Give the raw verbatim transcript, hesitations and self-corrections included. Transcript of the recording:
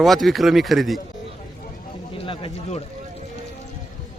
सर्वात विक्रमी खरेदी. तीन तीन लाखाची जोड.